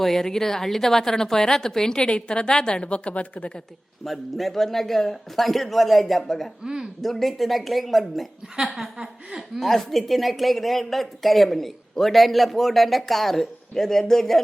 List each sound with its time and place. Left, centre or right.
0.0 s a woman's voice: centre; by 3.6 s left
4.0 s a man's voice: centre
6.7 s a woman's voice: centre
7.0 s a man's voice: centre
9.6 s a man's voice: centre